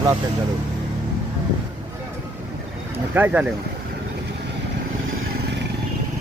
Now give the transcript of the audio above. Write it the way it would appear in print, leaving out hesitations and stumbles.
अभ्यास चालू. मग काय चालेल मग?